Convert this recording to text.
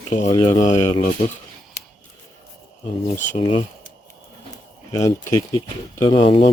Alyanı ayarladık. Ondan sonra yani teknikten anlamıyorum.